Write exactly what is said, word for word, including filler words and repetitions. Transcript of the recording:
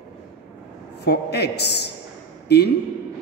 For x in.